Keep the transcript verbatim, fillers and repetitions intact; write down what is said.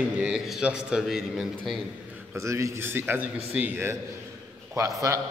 Yeah, it's just to really maintain. Because as you can see, as you can see, yeah, quite fat.